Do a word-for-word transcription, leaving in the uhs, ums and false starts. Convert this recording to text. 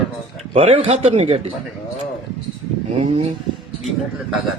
ભરેલ ખાતરની ગાડી. હમ. એટલે તાકાત.